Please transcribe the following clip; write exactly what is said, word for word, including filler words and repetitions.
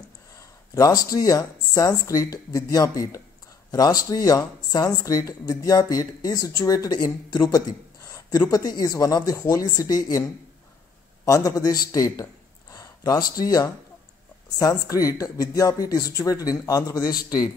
Rashtriya Sanskrit Vidyapeeth. Rashtriya Sanskrit Vidyapeeth is situated in Tirupati. Tirupati is one of the holy city in Andhra Pradesh state. Rashtriya Sanskrit Vidyapeeth is situated in Andhra Pradesh state.